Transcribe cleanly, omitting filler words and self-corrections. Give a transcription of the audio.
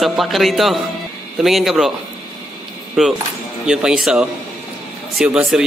Sapa ka rito. Tumingin ka, bro. Bro, yun pang isa, oh. Sobrang seryoso.